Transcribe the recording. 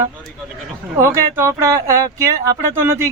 Okay, તો આપણે કે આપણે તો નથી.